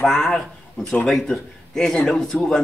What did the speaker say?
War und so weiter. Das sind lauter Zuwand.